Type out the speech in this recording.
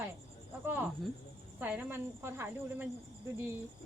แล้วก็ ใส่แล้วมันพอถ่ายรูปแล้วมันดูดี